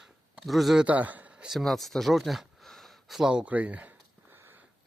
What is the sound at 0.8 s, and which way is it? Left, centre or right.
Speech, centre.